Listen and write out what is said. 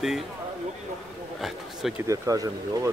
Eto, sve ќе ти ја кажам и ова.